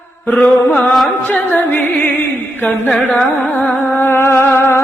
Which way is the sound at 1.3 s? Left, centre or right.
Left.